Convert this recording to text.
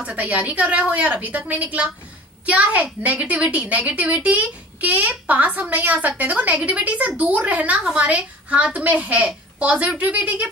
से तैयारी कर रहे हो यार, अभी तक नहीं निकला। क्या है नेगेटिविटी? नेगेटिविटी के पास हम नहीं आ सकते। देखो, नेगेटिविटी से दूर रहना हमारे हाथ में है, पॉजिटिविटी के।